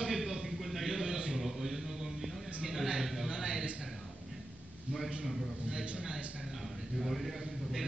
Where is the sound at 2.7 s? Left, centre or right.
Centre.